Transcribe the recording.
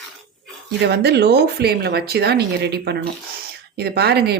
இதை வந்து லோ ஃப்ளேமில் வச்சு தான் நீங்கள் ரெடி பண்ணணும். இது பாருங்கள்.